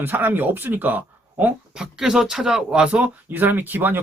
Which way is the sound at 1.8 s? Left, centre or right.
Centre.